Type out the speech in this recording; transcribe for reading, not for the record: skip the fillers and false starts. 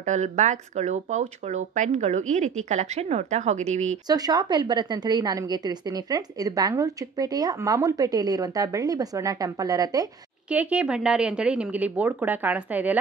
ಬ್ಯಾಗ್ಸ್ಗಳು, ಪೌಚ್ಗಳು, ಪೆನ್ಗಳು ಈ ರೀತಿ ಕಲೆಕ್ಷನ್ ನೋಡ್ತಾ ಹೋಗಿದ್ದೀವಿ. ಸೊ ಶಾಪ್ ಎಲ್ಲಿ ಬರುತ್ತೆ ಅಂತ ಹೇಳಿ ನಾನು ನಿಮಗೆ ತಿಳಿಸ್ತೀನಿ ಫ್ರೆಂಡ್ಸ್. ಇದು ಬ್ಯಾಂಗ್ಳೂರ್ ಚಿಕ್ಕಪೇಟೆಯ ಮಾಮೂಲ್ಪೇಟೆಯಲ್ಲಿ ಇರುವಂತಹ ಬೆಳ್ಳಿ ಬಸವಣ್ಣ ಟೆಂಪಲ್ ಇರುತ್ತೆ. ಕೆ ಭಂಡಾರಿ ಅಂತೇಳಿ ನಿಮ್ಗೆ ಇಲ್ಲಿ ಬೋರ್ಡ್ ಕೂಡ ಕಾಣಿಸ್ತಾ ಇದೆಯಲ್ಲ.